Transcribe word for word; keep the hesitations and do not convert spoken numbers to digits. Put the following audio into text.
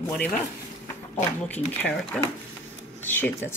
Whatever. Odd looking character. Shit, that's